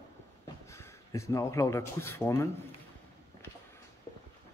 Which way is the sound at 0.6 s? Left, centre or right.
Centre.